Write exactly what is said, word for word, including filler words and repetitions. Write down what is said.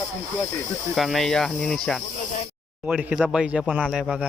कन्हैया आणि निशान. वडकीचा बैजा पण आलाय बघा.